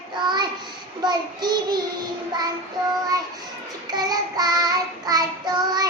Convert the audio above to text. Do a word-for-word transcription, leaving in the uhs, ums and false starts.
तोय भलती भीन बांधतोय, चिखल गाळ काढतोय.